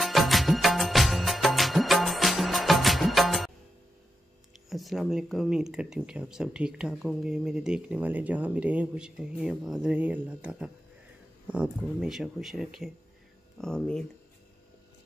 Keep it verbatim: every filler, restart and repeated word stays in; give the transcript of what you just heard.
अस्सलाम वालेकुम। उम्मीद करती हूँ कि आप सब ठीक ठाक होंगे। मेरे देखने वाले जहाँ भी रहें खुश रहें, आबाद रहें। अल्लाह ताला आपको हमेशा खुश रखे, आमीन।